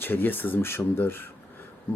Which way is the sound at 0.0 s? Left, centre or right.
Left.